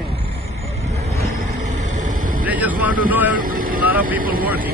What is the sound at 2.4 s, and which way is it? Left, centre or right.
Speech, centre.